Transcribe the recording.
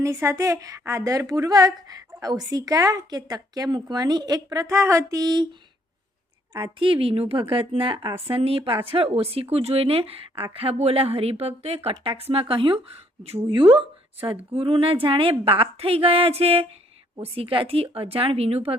સાથે આદરપૂર્વક ઓશિકા કે તકિયા મૂકવાની એક પ્રથા હતી. આથી વિનુ ભગતના આસનની પાછળ ઓશીકું જોઈને આખા બોલા હરિભક્તોએ કટાક્ષમાં કહ્યું, "જોયું, સદગુરુના જાણે બાપ થઈ ગયા છે." ઓશિકાથી અજાણ વિનુ.